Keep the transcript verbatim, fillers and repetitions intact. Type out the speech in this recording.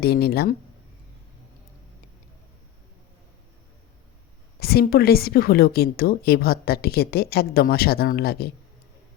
দিয়ে নিলাম। Simple recipe হলেও কিন্তু এই ভর্তাটি খেতে একদম অসাধারণ লাগে।